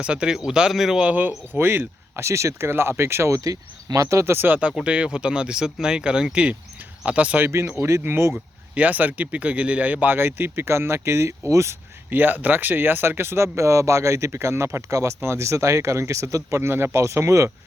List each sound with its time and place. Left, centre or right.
0.0 s speech: centre
1.0 s speech: right
7.4 s speech: right
8.7 s speech: centre; by 11.7 s right
12.1 s speech: right